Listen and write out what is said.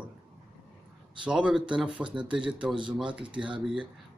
صعوبة بالتنفس نتيجة توزمات التهابية.